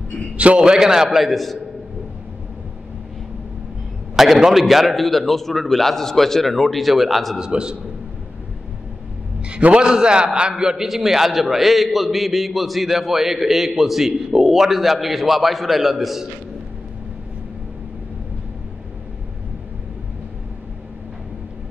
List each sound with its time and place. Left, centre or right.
0.6 s a man's voice: centre
1.1 s a man's voice: centre
4.2 s a man's voice: centre
7.3 s a man's voice: centre
9.4 s a sound: right
9.8 s a man's voice: right; by 16.3 s centre